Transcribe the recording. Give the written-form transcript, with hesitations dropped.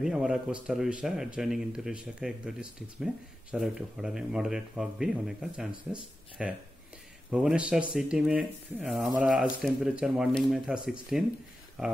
भी हमारा coastal Orissa, adjoining interior Orissa का एक दो डिस्ट्रिक्ट्स में shallow to moderate fog भी होने का चांसेस है। भुवनेश्वर सिटी में हमारा आज टेम्परेचर मॉर्निंग में था 16।